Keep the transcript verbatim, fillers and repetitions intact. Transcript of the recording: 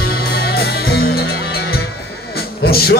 Pošla.